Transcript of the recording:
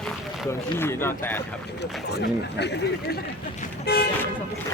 ส่วนที่นอแต่ครับ นี่นะครับ